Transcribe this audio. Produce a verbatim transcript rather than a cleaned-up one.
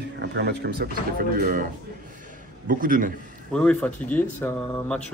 Après un match comme ça, parce qu'il a fallu euh, beaucoup donner. Oui, oui, fatigué. C'est un match.